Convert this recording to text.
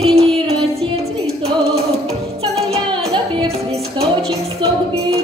Росе цветок, соловья запев свисточек, сок.